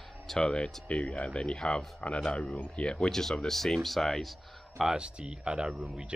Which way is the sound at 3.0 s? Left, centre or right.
Centre.